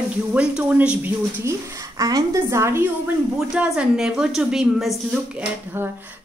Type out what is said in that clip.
Dual tonish beauty, and the zari woven buttas are never to be missed. Look at her.